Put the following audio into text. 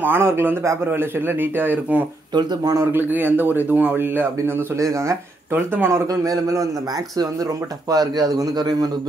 மாணவர்கள் வந்து பேப்பர் வேல்யூஷனில் நீட்டாக இருக்கும், 12th மாணவர்களுக்கு எந்த ஒரு இதுவும் இல்லை அப்படின்னு வந்து சொல்லியிருக்காங்க. 12th மாணவர்கள் மேலும் மேலும் அந்த மேக்ஸ் வந்து ரொம்ப டஃப்பாக இருக்குது, அதுக்கு வந்து கருவி.